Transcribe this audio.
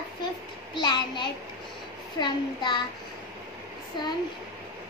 Fifth planet from the sun.